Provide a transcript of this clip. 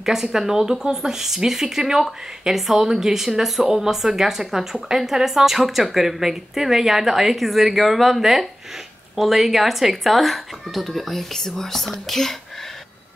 Gerçekten ne olduğu konusunda hiçbir fikrim yok. Yani salonun girişinde su olması gerçekten çok enteresan. Çok çok garibime gitti ve yerde ayak izleri görmem de olayı gerçekten. Burada da bir ayak izi var sanki.